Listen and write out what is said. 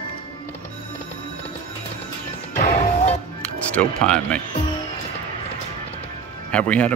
Still paying me. Have we had a